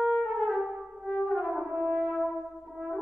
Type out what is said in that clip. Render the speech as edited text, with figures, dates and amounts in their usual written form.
(no speech)